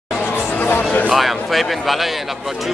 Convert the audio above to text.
Hi, I'm Fabian Valle and I've got two